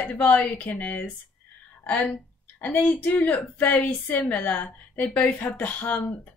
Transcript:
The Ryukin is. And they do look very similar. They both have the hump.